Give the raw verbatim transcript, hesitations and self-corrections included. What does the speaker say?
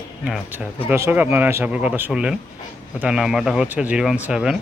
আচ্ছা, তো দর্শক, আপনারা আয়শা আপুর কথা শুনলেন। তো তার নাম্বারটা হচ্ছে zero one seven.